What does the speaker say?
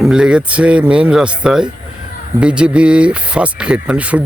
লেগেছে মেন রাস্তায় BGB first gate, মানে সূর্য।